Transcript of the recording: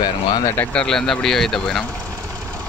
பாருங்க, அந்த டிராக்டர்லேருந்து அப்படியே வைத்த போயிடும்.